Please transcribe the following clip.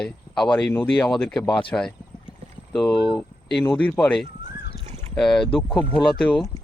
আবার এই নদী আমাদেরকে বাঁচায়। তো এই নদীর পাড়ে দুঃখ ভোলাতেও।